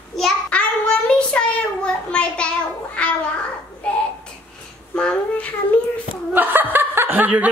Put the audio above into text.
Yep. Let me show you what my bed I wanted. Mom, hand me your phone. You're